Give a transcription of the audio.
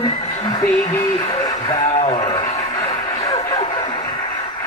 Baby Bauer.